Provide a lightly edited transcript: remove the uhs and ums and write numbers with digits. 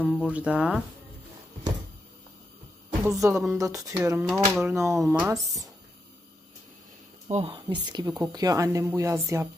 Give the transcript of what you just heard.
Burada. Buzdolabında tutuyorum. Ne olur ne olmaz. Oh, mis gibi kokuyor. Annem bu yaz yaptı.